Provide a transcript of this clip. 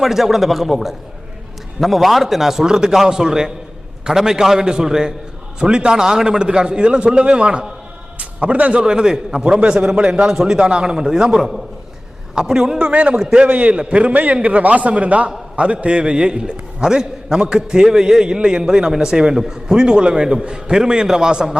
அடிச்சா கூட அந்த பக்கம் போகக்கூடாது. நம்ம வார்த்தை நான் சொல்றதுக்காக சொல்றேன், கடமைக்காக வேண்டி சொல்றேன், சொல்லித்தான் ஆகணும் என்றதுக்காக இதெல்லாம் சொல்லவே வேணாம். அப்படித்தான் சொல்றேன். என்னது, நான் புறம் பேச விரும்பல என்றாலும் சொல்லித்தான் ஆகணும் என்றது இதுதான் புறம். அப்படி ஒன்றுமே நமக்கு தேவையே இல்லை. பெருமை என்கிற வாசம் இருந்தா அது தேவையே இல்லை, அது நமக்கு தேவையே இல்லை என்பதை நாம் என்ன செய்ய வேண்டும், புரிந்து கொள்ள வேண்டும். பெருமை என்ற வாசம்.